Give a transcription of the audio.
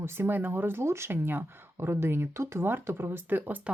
Сімейного розлучення у родині, тут варто провести останню.